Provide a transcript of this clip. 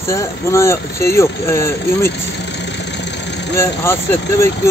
Buna şey yok. Ümit ve hasretle bekliyoruz.